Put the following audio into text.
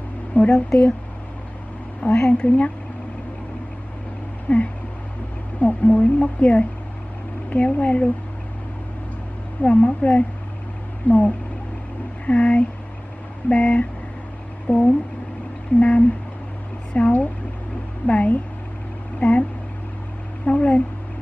Mũi đầu tiên ở hàng thứ nhất này, một mũi móc dời kéo qua luôn và móc lên 1 2 3 4 5 6 7 8, móc lên.